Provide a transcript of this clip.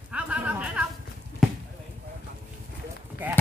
Không, không, không, để không.